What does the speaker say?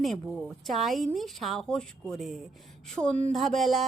নেব চাইনি সাহস করে। সন্ধ্যাবেলা।